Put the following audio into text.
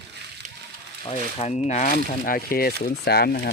อ้อยพันน้ำพัน RK03 นะครับ